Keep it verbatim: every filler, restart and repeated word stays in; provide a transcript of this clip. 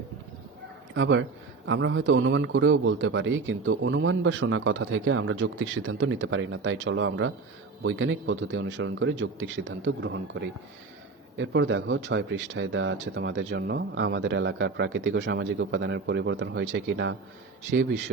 আবার আমরা হয়তো অনুমান করেও বলতে পারি, কিন্তু অনুমান বা শোনা কথা থেকে আমরা যৌক্তিক সিদ্ধান্ত নিতে পারি না। তাই চলো আমরা বৈজ্ঞানিক পদ্ধতি অনুসরণ করে যৌক্তিক সিদ্ধান্ত গ্রহণ করি। এরপর দেখো ছয় পৃষ্ঠায় দেওয়া আছে তোমাদের জন্য আমাদের এলাকার প্রাকৃতিক ও সামাজিক উপাদানের পরিবর্তন হয়েছে কিনা সে বিষয়ে।